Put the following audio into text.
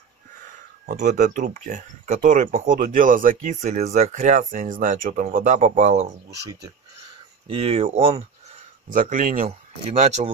Вот в этой трубке, который по ходу дела закис или захряс, я не знаю, что там, вода попала в глушитель. И он заклинил и начал.